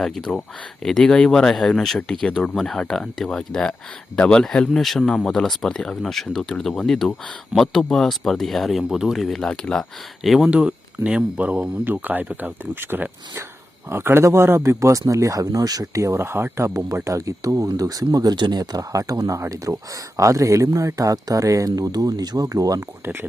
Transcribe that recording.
ಆಗಿದ್ರು. ಇದೀಗ ಈ ವಾರ ಅವಿನಾಶ್ ಶೆಟ್ಟಿಗೆ ದೊಡ್ಡ ಮನೆ ಆಟ ಅಂತ್ಯವಾಗಿದೆ. ಡಬಲ್ ಎಲಿಮಿನೇಷನ್ನ ಮೊದಲ ಸ್ಪರ್ಧಿ ಅವಿನಾಶ್ ಎಂದು ತಿಳಿದು ಬಂದಿದ್ದು, ಮತ್ತೊಬ್ಬ ಸ್ಪರ್ಧಿ ಯಾರು ಎಂಬುದು ರಿವೀಲ್ ಆಗಿಲ್ಲ. ಈ ಒಂದು ನೇಮ್ ಬರುವ ಮುಂದೆ ಕಾಯಬೇಕಾಗುತ್ತೆ ವೀಕ್ಷಕರೇ. ಕಳೆದ ವಾರ ಬಿಗ್ ಬಾಸ್ನಲ್ಲಿ ಅವಿನಾಶ್ ಶೆಟ್ಟಿ ಅವರ ಆಟ ಬೊಂಬಾಟಾಗಿತ್ತು. ಒಂದು ಸಿಂಹ ಗರ್ಜನೆಯ ಥರ ಆಟವನ್ನು ಆಡಿದರು. ಆದರೆ ಎಲಿಮಿನೇಟ್ ಆಗ್ತಾರೆ ಎನ್ನುವುದು ನಿಜವಾಗ್ಲೂ ಅಂದ್ಕೊಂಡಿರಲಿಲ್ಲ.